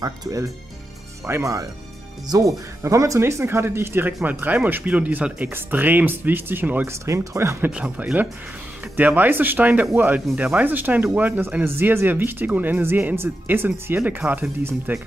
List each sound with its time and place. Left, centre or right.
0.0 s speech: right
1.2 s speech: right
2.2 s speech: right
6.9 s speech: right
7.7 s speech: centre; by 15.0 s right